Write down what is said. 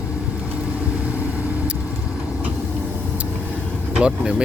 รถเนี่ยไม่